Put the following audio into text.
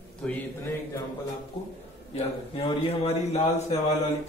तो ये इतने एग्जाम्पल आपको याद रखने हैं। और ये हमारी लाल शैवाल वाली।